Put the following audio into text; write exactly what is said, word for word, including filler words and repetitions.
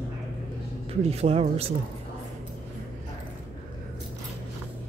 Pretty flowers. Look.